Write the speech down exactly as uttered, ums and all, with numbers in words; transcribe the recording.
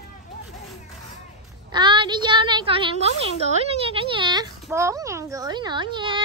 Rồi đi vô đây còn hàng bốn ngàn rưỡi nữa nha cả nhà. Bốn ngàn rưỡi nữa nha.